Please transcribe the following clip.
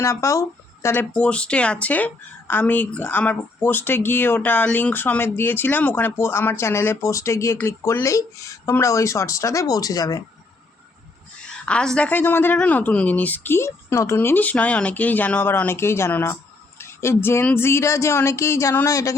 না পাও তাহলে পোস্টে আছে, আমি আমার পোস্টে গিয়ে ওটা লিঙ্ক সমেত দিয়েছিলাম, ওখানে আমার চ্যানেলে পোস্টে গিয়ে ক্লিক করলেই তোমরা ওই শর্টসটাতে পৌঁছে যাবে। আজ দেখাই তোমাদের একটা নতুন জিনিস। কি নতুন জিনিস নয়, অনেকেই জানো আবার অনেকেই জানো না। এই জেনজিরা যে অনেকেই জানো না, এটা।